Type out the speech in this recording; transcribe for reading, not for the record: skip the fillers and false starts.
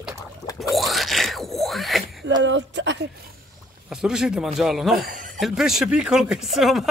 La lotta. Ma sono riusciti a mangiarlo? No, è il pesce piccolo che se lo mangia.